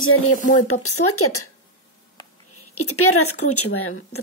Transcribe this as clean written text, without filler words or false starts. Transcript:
Взяли мой попсокет и теперь раскручиваем.